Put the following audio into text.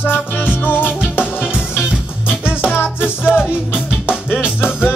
After school, it's not to study, it's to